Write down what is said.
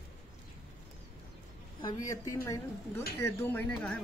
अभी ये 3 महीने, 2 महीने का है।